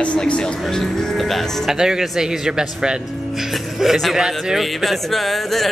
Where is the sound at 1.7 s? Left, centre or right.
Centre.